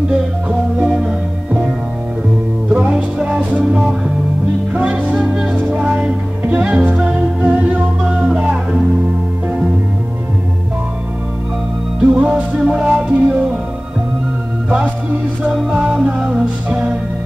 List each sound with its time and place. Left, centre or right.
0.1 s music: centre
2.7 s music: centre
4.7 s music: centre
12.0 s music: centre
15.7 s music: centre